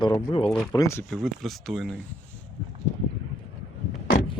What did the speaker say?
Доробив, але в принципі вид пристойний.